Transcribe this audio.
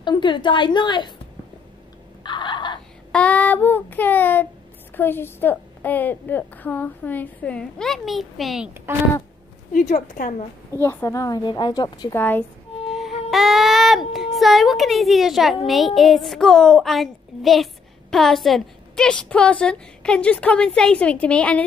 I'm gonna die. Knife! What could cause you to stop a book halfway through? Let me think. You dropped the camera. Yes, I know I did. I dropped you guys. So what can easily distract me is school and this person. This person can just come and say something to me and